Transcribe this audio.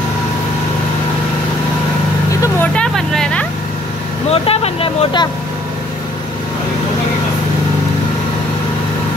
ये तो मोटा बन रहा है ना, मोटा बन रहा है, मोटा।